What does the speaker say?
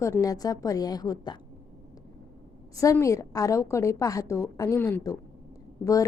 करण्याचा पर्याय होता. समीर आरवकडे पाहतो आणि म्हणतो, बरं.